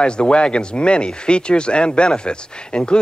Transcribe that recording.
The wagon's many features and benefits, including